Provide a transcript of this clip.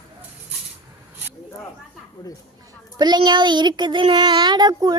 பிள்ளைங்க இருக்குதுன்னு ஆடக்கூடாது.